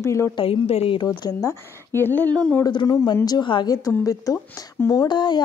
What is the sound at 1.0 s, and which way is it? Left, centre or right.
Speech, left.